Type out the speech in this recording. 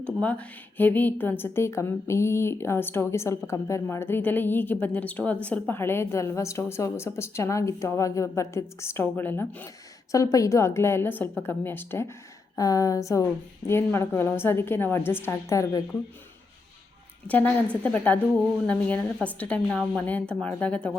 ತುಂಬ ಹೆವಿ ಇತ್ತು ಅನಿಸುತ್ತೆ ಈ ಸ್ಟವ್ಗೆ ಸ್ವಲ್ಪ ಕಂಪೇರ್ ಮಾಡಿದ್ರೆ. ಇದೆಲ್ಲ ಈಗ ಬಂದಿರೋ ಸ್ಟವ್, ಅದು ಸ್ವಲ್ಪ ಹಳೆಯದು ಅಲ್ವಾ ಸ್ಟವ್, ಸೊ ಸ್ವಲ್ಪ ಚೆನ್ನಾಗಿತ್ತು ಆವಾಗ ಬರ್ತಿದ್ದ ಸ್ಟವ್ಗಳೆಲ್ಲ. ಸ್ವಲ್ಪ ಇದು ಅಗಲ ಎಲ್ಲ ಸ್ವಲ್ಪ ಕಮ್ಮಿ ಅಷ್ಟೇ. ಸೊ ಏನು ಮಾಡೋಕ್ಕಾಗಲ್ಲ, ಹೊಸದಕ್ಕೆ ನಾವು ಅಡ್ಜಸ್ಟ್ ಆಗ್ತಾ ಇರಬೇಕು. ಚೆನ್ನಾಗಿ ಅನಿಸುತ್ತೆ. ಬಟ್ ಅದು ನಮಗೇನಂದರೆ ಫಸ್ಟ್ ಟೈಮ್ ನಾವು ಮನೆ ಅಂತ ಮಾಡಿದಾಗ.